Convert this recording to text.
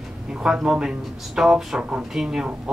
In what moment stops or continue.